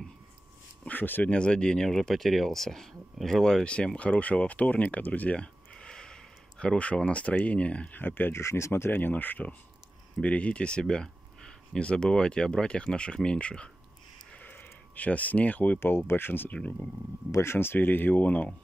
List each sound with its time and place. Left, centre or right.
0.8 s speech: left
1.3 s speech: centre
3.6 s speech: centre
4.9 s a sound: left; by 6.1 s centre
6.6 s speech: left
8.0 s speech: left
8.3 s speech: left
8.9 s speech: left
14.4 s a sound: left
15.8 s speech: left
17.3 s speech: left